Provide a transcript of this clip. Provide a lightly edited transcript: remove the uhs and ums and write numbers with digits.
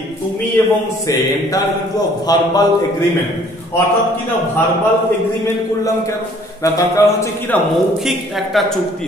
তুমি এবং সে enter into a verbal agreement, অর্থাৎ কি না ভার্বাল এগ্রিমেন্ট করলাম কেন না, তার কারণ হচ্ছে কি না মৌখিক একটা চুক্তি।